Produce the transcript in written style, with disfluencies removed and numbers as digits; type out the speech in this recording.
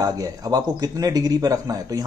आ गया है। अब आपको कितने डिग्री पे रखना है, तो यहाँ।